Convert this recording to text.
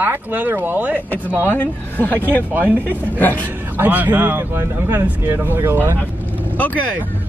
Black leather wallet. It's mine. I can't find it. I genuinely can't find it. I'm kind of scared. I'm not going to lie. Okay.